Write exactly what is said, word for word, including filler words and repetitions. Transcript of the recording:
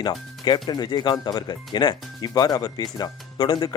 Captain Vijayakanth அவர்கள் என இவ்வாறு அவர் பேசினார். தொடர்ந்து.